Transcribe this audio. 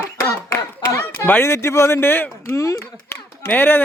വഴി തെറ്റി പോകുന്നുണ്ട്. നേരെ.